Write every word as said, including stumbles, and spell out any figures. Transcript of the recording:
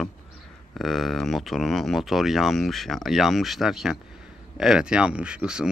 E, motorunu. Motor yanmış. Yanmış derken evet yanmış, ısınmış.